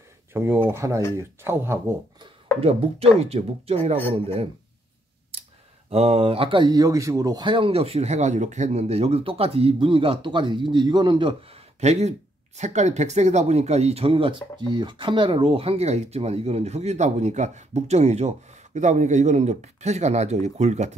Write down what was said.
정유 하나의 차호하고, 우리가 묵정 있죠. 묵정이라고 하는데, 아까 이 여기식으로 화형 접시를 해가지고 이렇게 했는데, 여기도 똑같이 이 무늬가 똑같이, 이제 이거는 저 백이 색깔이 백색이다 보니까 이 정유가 이 카메라로 한계가 있지만, 이거는 흑이다 보니까 묵정이죠. 그러다 보니까 이거는 이제 표시가 나죠. 이 골 같은.